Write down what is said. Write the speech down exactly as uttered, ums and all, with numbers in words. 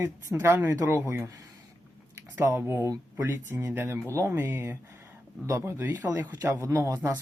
Центральною дорогою. Слава Богу, поліції ніде не було. Ми добре доїхали, хоча в одного з нас.